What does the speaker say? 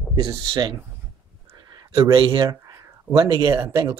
This is the same array here. When they get entangled